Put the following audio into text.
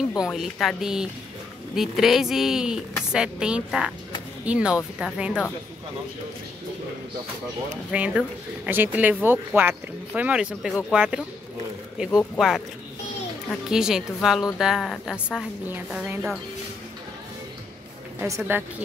Bom, ele tá de 3,79, tá vendo, ó? Tá vendo? A gente levou 4, não foi, Maurício? Não pegou 4? Pegou 4. Aqui, gente, o valor da sardinha, tá vendo, ó? Essa daqui.